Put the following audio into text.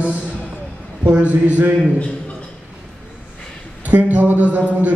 პოეზიის ზეიმი. თქვენ თავადაც დარწმუნდებით.